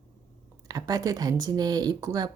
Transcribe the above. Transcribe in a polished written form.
아파트 단지 내 입구가